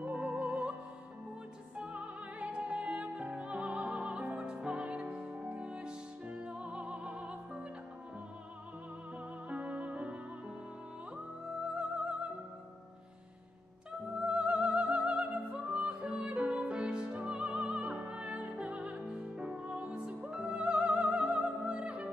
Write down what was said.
Und seid ihr brav und fein geschlafen ein. Dann wachen auf die Sterne aus.